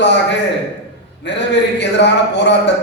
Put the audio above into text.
நிறவெறிக்கு எதிரான போராட்டத்தை.